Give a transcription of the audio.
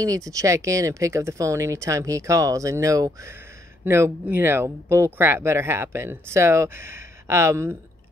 Needs to check in and pick up the phone anytime he calls, and no, you know, bull crap better happen. So,